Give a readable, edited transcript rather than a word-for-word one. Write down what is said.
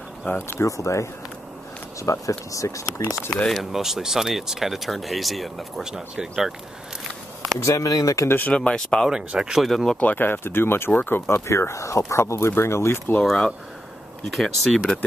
It's a beautiful day. It's about 56 degrees today and mostly sunny. It's kind of turned hazy and of course now it's getting dark. Examining the condition of my spoutings. Actually doesn't look like I have to do much work up here. I'll probably bring a leaf blower out. You can't see, but at the